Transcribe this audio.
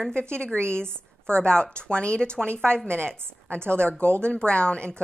150 degrees for about 20 to 25 minutes until they're golden brown and cooked.